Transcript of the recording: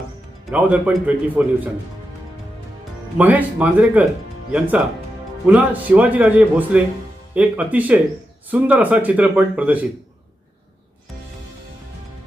Gavdarpan 24 news channel. Mahesh Manjrekar यांचा पुन्हा शिवाजीराजे भोसले एक अतिशय सुंदर असा चित्रपट प्रदर्शित.